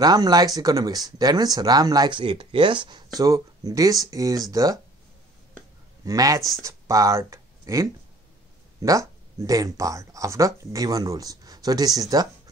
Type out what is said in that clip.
Ram likes economics. That means Ram likes it. Yes. So this is the matched part in the then part of the given rules. So this is the